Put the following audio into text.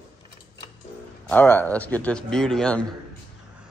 All right, let's get this beauty.